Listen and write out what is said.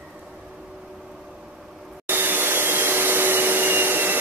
(no speech)